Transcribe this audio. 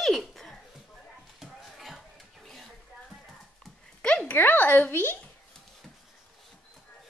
Sheep. Good girl, Ovi.